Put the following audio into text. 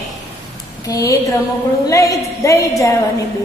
કે એક રમકડું લઈ દઈ જાવ અને.